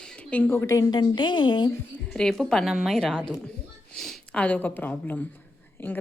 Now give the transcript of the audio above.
ఇంకొకటి ఏంటంటే రేపు పనమ్మాయి రాదు, అదొక ప్రాబ్లం. ఇంకా.